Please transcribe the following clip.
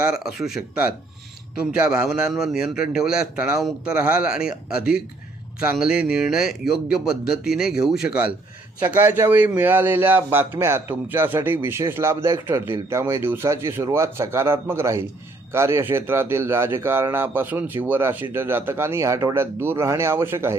असू शकतात. तुमच्या भावनांवर नियंत्रण ठेवल्यास तणावमुक्त राहाल आणि अधिक चांगले निर्णय योग्य पद्धतीने घेऊ शकाल. सकाळच्या वेळी मिळालेल्या बातम्या तुमच्यासाठी विशेष लाभदायक ठरतील, त्यामुळे दिवसाची सुरुवात सकारात्मक राहील. कार्यक्षेत्रातील राजकारणापासून सिंह राशीच्या जातकांनी ह्या आठवड्यात दूर राहणे आवश्यक आहे.